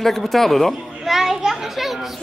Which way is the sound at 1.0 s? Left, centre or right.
Centre.